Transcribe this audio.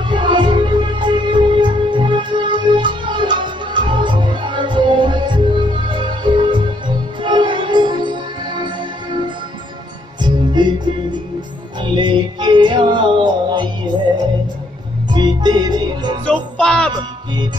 जिंदगी लेके आई है बीते दिन। Superb.